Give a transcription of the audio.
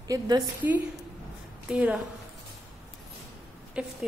ये 10 की 13 F13।